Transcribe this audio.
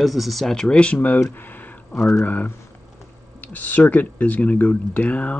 Because this is saturation mode, our circuit is going to go down.